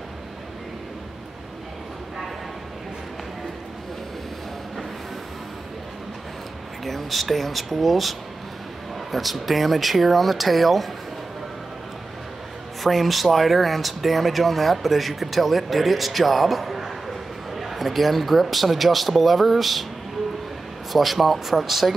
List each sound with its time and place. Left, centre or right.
6.8 s speech: centre
12.8 s speech: centre
20.9 s speech: centre